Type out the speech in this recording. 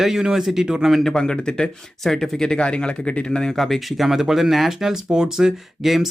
University ടൂർണമെൻറ്റിന് പങ്കെടുത്തിട്ട് certificate കാര്യങ്ങളൊക്കെ കിട്ടിയിട്ടുണ്ടെങ്കിൽ നിങ്ങൾക്ക് അപേക്ഷിക്കാം. അതുപോലെ തന്നെ national sports games.